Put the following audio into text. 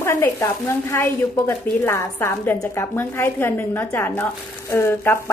ทันได้กลับเมืองไทยอยู่ปกติหลา3 เดือนจะกลับเมืองไทยเทื่อหนึ่งเนาะจ้ะเนาะ เออกลับไป